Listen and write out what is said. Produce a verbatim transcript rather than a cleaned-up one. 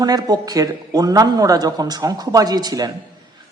পক্ষের অন্যান্যরা যখন শঙ্খ বাজিয়েছিলেন।